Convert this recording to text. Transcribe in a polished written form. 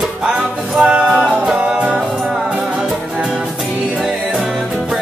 Off the clock, and I'm feeling.